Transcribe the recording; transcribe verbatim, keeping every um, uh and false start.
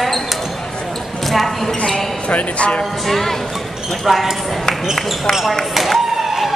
Matthew Pang, Try next year. Alan Ju, Ryan Court six.